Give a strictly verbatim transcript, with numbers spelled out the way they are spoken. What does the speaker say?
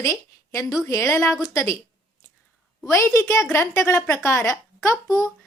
ಎಂದು ಹೇಳಲಾಗುತ್ತದೆ. ವೈದಿಕ ಗ್ರಂಥಗಳ ಪ್ರಕಾರ ಕಪ್ಪು.